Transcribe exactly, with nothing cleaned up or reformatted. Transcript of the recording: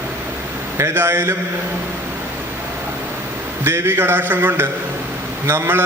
ഏതായാലും ദേവി കടാക്ഷം കൊണ്ട് നമ്മൾ.